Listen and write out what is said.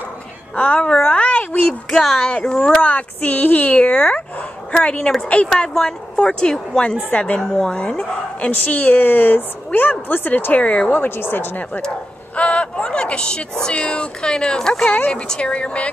All right, we've got Roxy here. Her ID number is 851-42171. And she is, we have listed a terrier. What would you say, Jeanette? What? More like a Shih Tzu kind of, okay. Maybe terrier mix.